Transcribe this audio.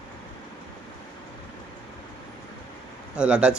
அதில் அட்டாச்.